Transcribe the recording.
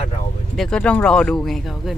านเราไป เดี๋ยวก็ต้องรอดูไงเขาขึ้น